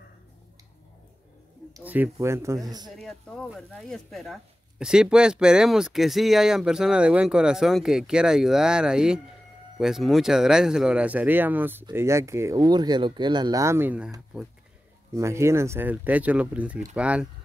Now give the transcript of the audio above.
Entonces, sí, pues entonces. Eso sería todo, ¿verdad? Y esperar. Sí, pues esperemos que sí hayan personas de buen corazón que quiera ayudar ahí. Pues muchas gracias, se lo agradeceríamos, ya que urge lo que es la lámina, pues imagínense, el techo es lo principal.